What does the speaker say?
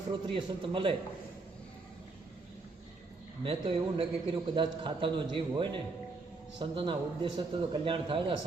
શ્રોત્રિય સંત મળે. મેં તો એવું નક્કી કર્યું, કદાચ ખાતાનો જીવ હોય ને, સંતના ઉપદેશ તો કલ્યાણ થાય.